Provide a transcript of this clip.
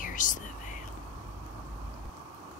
Pierce the veil.